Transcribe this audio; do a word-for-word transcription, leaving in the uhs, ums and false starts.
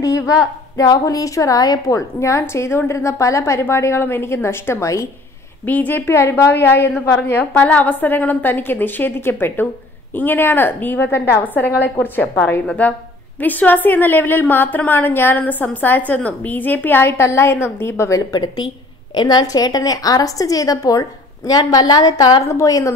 ദീപ രാഹുൽ ഈശ്വർ ആയപ്പോൾ ഞാൻ ചെയ്തുകൊണ്ടിരുന്ന പല പരിപാടികളും എനിക്ക് നഷ്ടമായി. B J P അനുഭാവിയായി എന്ന് പറഞ്ഞ് പല അവസരങ്ങളും തനിക്ക് നിഷേധിക്കപ്പെട്ടു. ഇങ്ങനെയാണ് ദീപ തന്റെ അവസരങ്ങളെക്കുറിച്ച് പറയുന്നത്. വിശ്വാസി എന്ന ലെവലിൽ മാത്രമാണ് ഞാനന്ന് സംസാരിച്ചതെന്നും B J P ആയിട്ടല്ല എന്നും ദീപ വെളിപ്പെടുത്തി. എന്നാൽ ചേട്ടനെ അറസ്റ്റ് ചെയ്തപ്പോൾ ഞാൻ വല്ലാതെ തളർന്നുപോയെന്നും.